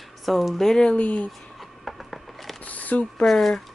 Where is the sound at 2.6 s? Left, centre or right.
Left.